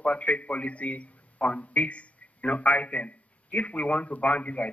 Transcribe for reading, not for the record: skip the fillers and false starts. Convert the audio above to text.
Trade policies on this items. If we want to ban these items,